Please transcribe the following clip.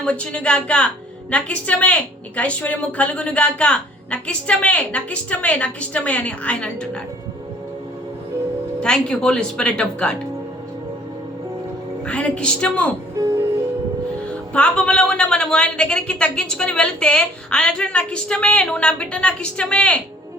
వచ్చునుగాక, నాకు ఇష్టమే, నీకు ఐశ్వర్యము కలుగునుగాక, నాకు ఇష్టమే, నాకు ఇష్టమే, నాకు ఇష్టమే అని ఆయన అంటున్నాడు. Thank you, Holy Spirit of God. ఆయనకిష్టము. పాపములో ఉన్న మనము ఆయన దగ్గరికి తగ్గించుకొని వెళితే ఆయన అంటున్నాడు, నాకు ఇష్టమే, నువ్వు నా బిడ్డ, నాకు ఇష్టమే.